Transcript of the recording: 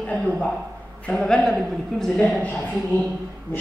قبل وبعد، فما بالنا بال molecules اللي إحنا مش عارفين إيه. مش.